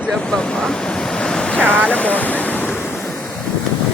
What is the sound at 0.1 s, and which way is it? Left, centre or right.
Speech, centre.